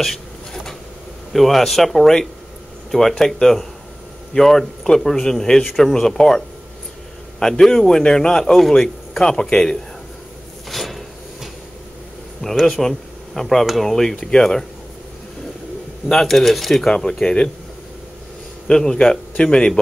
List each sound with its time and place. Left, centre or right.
0.0 s a sound: centre
1.3 s a man's voice: centre
10.7 s a sound: centre
12.4 s a man's voice: centre
16.1 s a man's voice: centre
18.7 s a man's voice: centre